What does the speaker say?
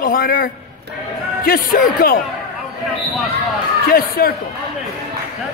Hunter. Just circle. Just circle.